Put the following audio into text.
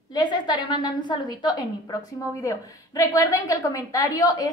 Les estaré mandando un saludito en mi próximo video. Recuerden que el comentario es